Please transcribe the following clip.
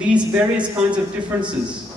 These various kinds of differences.